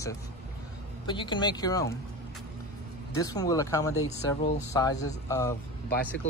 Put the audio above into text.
But you can make your own. This one will accommodate several sizes of bicycle.